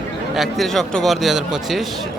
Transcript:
31 October 2025।